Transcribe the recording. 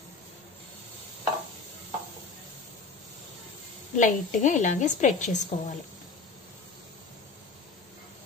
లైట్గా ఇలాగే స్ప్రెడ్ చేసుకోవాలి.